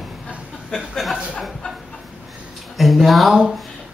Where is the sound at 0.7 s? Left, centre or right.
Centre.